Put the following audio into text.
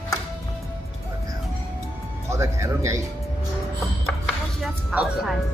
泡在看都安逸。我喜欢吃泡菜。